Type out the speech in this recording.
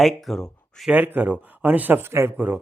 Like કરો, share કરો અને સબસ્ક્રાઈબ કરો.